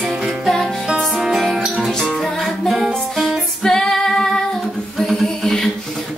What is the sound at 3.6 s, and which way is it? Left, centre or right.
Female singing, centre.